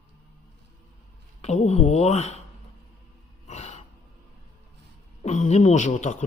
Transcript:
Ого. Не можу отак.